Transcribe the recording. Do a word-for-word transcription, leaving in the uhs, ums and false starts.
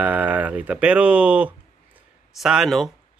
Nakita. Pero sa ano,